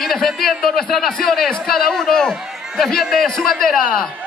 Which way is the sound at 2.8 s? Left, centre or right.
Centre.